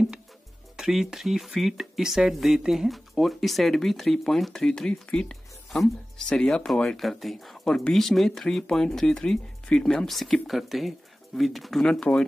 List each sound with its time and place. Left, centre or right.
0.7 s speech: centre
7.0 s speech: centre
11.9 s speech: centre